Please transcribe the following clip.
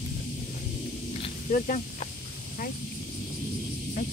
しずちゃん。はい。はい。